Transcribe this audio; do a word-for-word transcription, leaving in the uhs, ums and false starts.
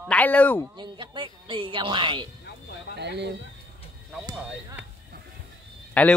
Đại Lưu. Nhưng rất tiếc đi ra ngoài. Đại Liêu. Nóng rồi. Đại Liêu.